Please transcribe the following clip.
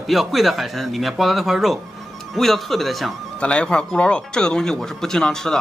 比较贵的海参里面包的那块肉，味道特别的香。再来一块咕咾肉，这个东西我是不经常吃的。